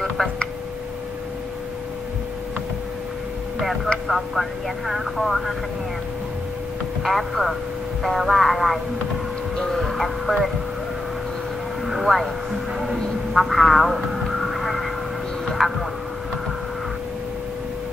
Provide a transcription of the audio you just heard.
แบบทดสอบก่อนเรียน 5 ข้อ 5 คะแนน Apple แปลว่าอะไร A แอปเปิ้ล B กล้วย C มะพร้าว D องุ่น。